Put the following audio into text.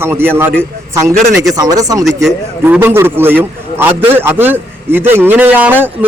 സമിതി എന്നൊരു സംഘടനയ്ക്ക്, സമരസമിതിക്ക് രൂപം കൊടുക്കുകയും അത് ഇതെങ്ങനെയാണ്.